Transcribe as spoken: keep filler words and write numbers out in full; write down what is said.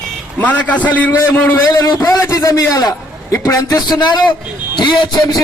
మనకు అసలు ఇరవై మూడు వేల రూపాయల జీతం ఇవ్వాల. ఇప్పుడు ఎంత ఇస్తున్నారు? జిహెచ్ఎంసీ.